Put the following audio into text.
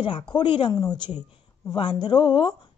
રાખોડી રંગનો છે. વાંદરો.